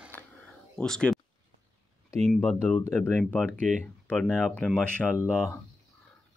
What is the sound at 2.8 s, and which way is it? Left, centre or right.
Speech, left.